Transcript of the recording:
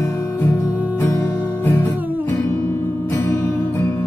(no speech)